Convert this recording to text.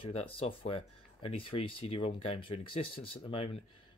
Without software. Only 3 cdrom games are in existence at the moment.